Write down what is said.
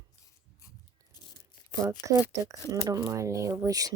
Пакетик нормальний, обычный.